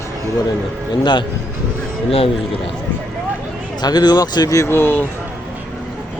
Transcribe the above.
이번에는 옛날, 옛날 music이라. 자기도 음악 즐기고.